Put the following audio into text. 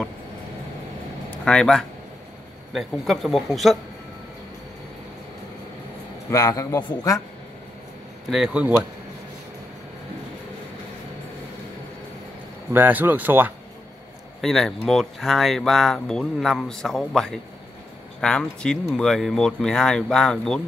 2, 3 để cung cấp cho bo công suất và các bo phụ khác. Đây là khối nguồn. Về số lượng sò như này: 1 2 3 4 5 6 7 8 9 10 11 12 13 14.